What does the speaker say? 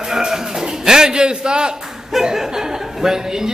Engine start. When engine